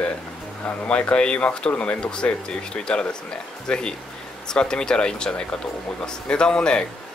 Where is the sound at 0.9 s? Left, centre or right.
Left.